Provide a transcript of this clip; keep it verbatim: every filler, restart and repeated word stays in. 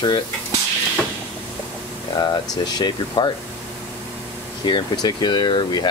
It uh, to shape your part. Here in particular, we have